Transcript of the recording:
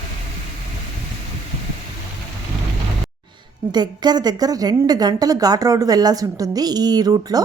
దగ్గర దగ్గర 2 గంటలు ఘాట్ రోడ్డు వెళ్ళాల్సి ఉంటుంది ఈ రూట్లో.